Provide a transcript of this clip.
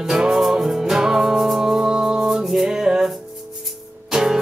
On and on, yeah.